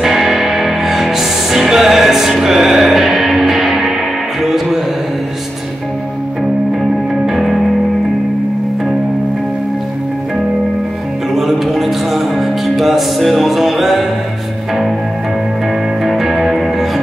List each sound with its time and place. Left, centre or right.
0.0 s music: centre
7.2 s music: centre
11.3 s music: centre
16.0 s music: centre